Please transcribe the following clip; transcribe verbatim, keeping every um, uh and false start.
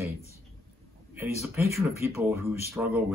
And he's the patron of people who struggle with.